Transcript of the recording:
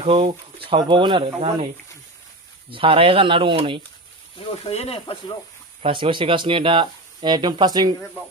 खौ सावबावगोन आरो दा नै साराया जाना दङ नै प्लास्टिकआव सोगासिनो दा एकदम प्लास्टिक।